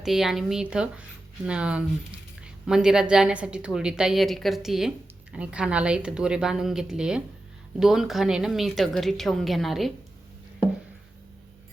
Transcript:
ते आणि मी इथं मंदिरात जाण्यासाठी थोडी तयारी करते आणि खानाला इथं दोरे बांधून घेतले. दोन खाणे ना मी इथं घरी ठेवून घेणार आहे.